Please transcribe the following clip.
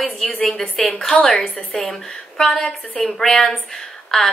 Using the same colors, the same products, the same brands.